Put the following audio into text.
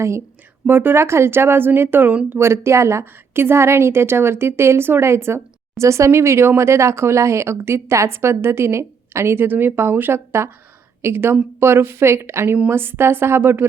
नाही. भटुरा खालच्या बाजूने तळून वरती आला की झाराणी त्याच्यावरती तेल सोडायचं, जसं मी व्हिडिओमध्ये दाखवलं आहे अगदी त्याच पद्धतीने. आणि इथे तुम्ही पाहू शकता एकदम परफेक्ट आणि मस्त असा हा भटुरा.